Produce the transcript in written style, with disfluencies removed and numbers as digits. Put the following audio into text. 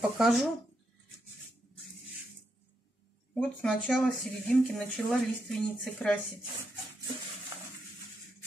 Покажу. Вот сначала серединки начала лиственницы красить.